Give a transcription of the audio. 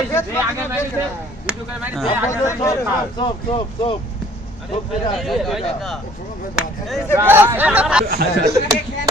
আগে মারিছে, দুটো করে মারিছে, আগে মারিছে। সব সব সব।